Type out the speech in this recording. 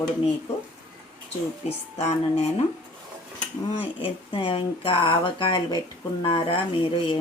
మీకు చూపిస్తాను నేను. ఇంకా ఆవకాయలు పెట్టుకున్నారా మీరు?